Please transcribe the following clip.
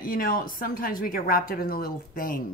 You know, sometimes we get wrapped up in the little things.